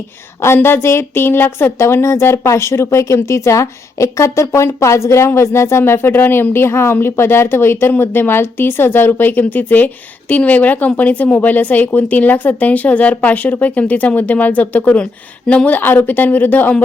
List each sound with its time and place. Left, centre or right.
0.4 s speech: left